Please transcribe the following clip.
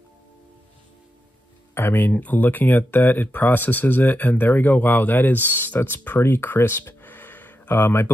I mean, looking at that, it processes it, and there we go. Wow, that's pretty crisp. I